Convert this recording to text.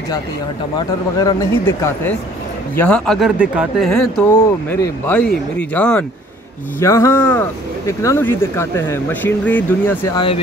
जाते, यहाँ टमाटर वगैरह नहीं दिखाते। यहाँ अगर दिखाते हैं तो मेरे भाई मेरी जान, यहाँ टेक्नोलॉजी दिखाते हैं, मशीनरी दुनिया से आए हुए।